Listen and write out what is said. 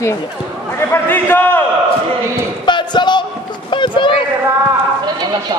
Ma che partito! Spezzalo! Spezzalo!